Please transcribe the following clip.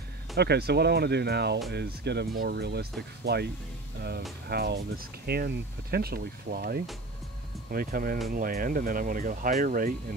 Okay, so what I want to do now is get a more realistic flight of how this can potentially fly. Let me come in and land, and then I'm going to go higher rate and